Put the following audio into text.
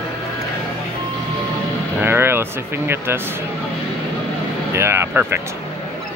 All right, let's see if we can get this. Yeah, perfect.